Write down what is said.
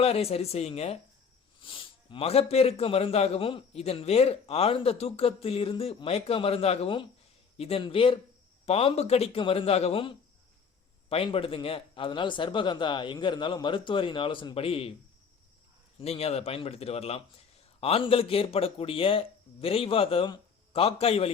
கோளாறை சரி செய்யுங்க. மகப்பேருக்கு மருந்தாகவும், இதன் வேர் ஆழ்ந்த தூக்கத்திலிருந்து மயக்க மருந்தாகவும், இதன் வேர் பாம்பு கடிக்கு மருந்தாகவும் பயன்படுதுங்க. அதனால் சர்பகந்தா எங்கே இருந்தாலும் மருத்துவரின் ஆலோசனைப்படி நீங்கள் அதை பயன்படுத்திட்டு வரலாம். ஆண்களுக்கு ஏற்படக்கூடிய விரைவாதம், காக்காய் வலி.